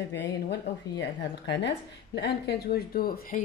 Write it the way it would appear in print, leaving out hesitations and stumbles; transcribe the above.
المتابعين والاوفياء لهذه القناة. الآن كنتواجدوا في حي.